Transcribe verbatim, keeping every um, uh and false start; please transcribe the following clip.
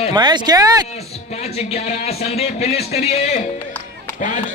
महेश खेच। पांच ग्यारह, संदीप फिनिश करिए। पांच।